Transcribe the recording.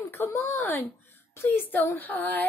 Come on. Please don't hide.